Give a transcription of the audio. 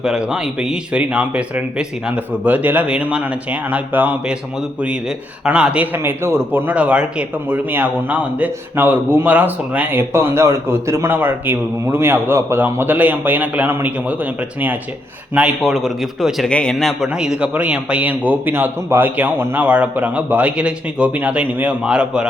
பிறகு தான் இப்போ ஈஸ்வரி நான் பேசுகிறேன்னு பேசி, நான் அந்த பர்த்டேலாம் வேணுமான்னு நினச்சேன். ஆனால் இப்போ அவன் பேசும்போது புரியுது. ஆனால் அதே சமயத்தில் ஒரு பொண்ணோட வாழ்க்கை எப்போ முழுமையாகும்னா வந்து நான் ஒரு பூமராக சொல்கிறேன், எப்போ வந்து அவளுக்கு ஒரு திருமண வாழ்க்கை முழுமையாகுதோ அப்போ தான். முதல்ல என் பையனை கல்யாணம் பண்ணிக்கும் போது கொஞ்சம் பிரச்சனையாச்சு. நான் இப்போ அவளுக்கு ஒரு கிஃப்ட் வச்சுருக்கேன். என்ன அப்படின்னா, இதுக்கப்புறம் என் பையன் கோபிநாத்தும் பாக்கியாவும் ஒன்றா வாழ போகிறாங்க. பாக்கியலட்சுமி கோபிநாத்தும் இனிமேல் மாற போகிறா.